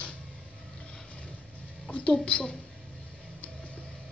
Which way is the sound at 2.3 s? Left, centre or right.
Left.